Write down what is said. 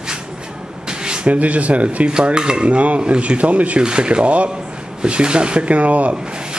Kenzie just had a tea party, but now, and she told me she would pick it all up, but she's not picking it all up.